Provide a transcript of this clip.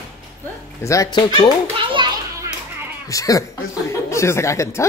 Look. Is that so cool? She's like, I can touch.